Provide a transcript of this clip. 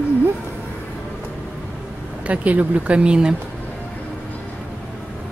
Как я люблю камины.